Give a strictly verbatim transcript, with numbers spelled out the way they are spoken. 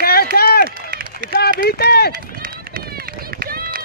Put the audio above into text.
Harrison! Good job, Ethan!